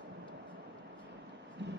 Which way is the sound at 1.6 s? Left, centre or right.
Right.